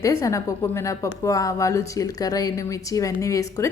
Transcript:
శనగపప్పు, మినపప్పు, ఆవాలు, జీలకర్ర, ఎండుమిర్చి ఇవన్నీ వేసుకుని.